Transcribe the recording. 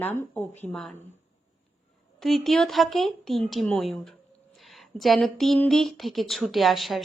নাম অভিমান। তৃতীয় থাকে তিনটি ময়ূর, যেন তিন দিক থেকে ছুটে আসার।